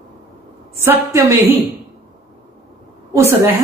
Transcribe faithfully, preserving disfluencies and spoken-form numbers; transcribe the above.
सत्य में ही उस रहस्य।